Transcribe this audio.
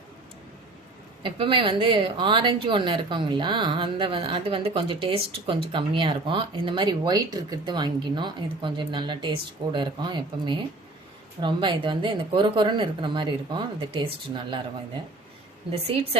எப்பவுமே வந்து ஆரஞ்சு ஒன்று இருக்குங்களா, அது வந்து கொஞ்சம் டேஸ்ட் கொஞ்சம் கம்மியாக இருக்கும். இந்த மாதிரி ஒயிட் இருக்கிறது வாங்கிக்கணும். இது கொஞ்சம் நல்லா டேஸ்ட் கூட இருக்கும். எப்பவுமே ரொம்ப இது வந்து இந்த கொரு கொருன்னு இருக்கிற மாதிரி இருக்கும். இந்த டேஸ்ட் நல்லாயிருக்கும். இது இந்த சீட்ஸ்.